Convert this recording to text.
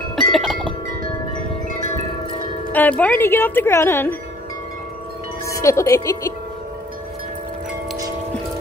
Barney, get off the ground, hun. Silly.